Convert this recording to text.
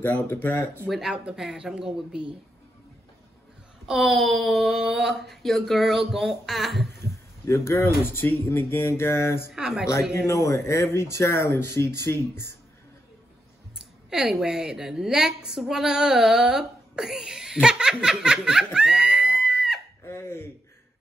Without the patch? Without the patch. I'm going with B. Oh, your girl gon' ah. Your girl is cheating again, guys. How am I cheating? Like, You know, in every challenge she cheats. Anyway, the next runner up. Hey.